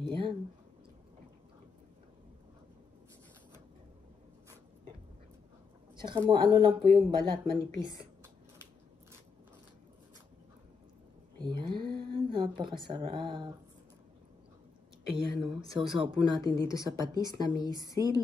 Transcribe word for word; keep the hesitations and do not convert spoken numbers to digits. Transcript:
Ayan. Tsaka mo ano lang po yung balat, manipis. Ayan, napakasarap. Ayan o, sausaw po natin dito sa patis na may sili.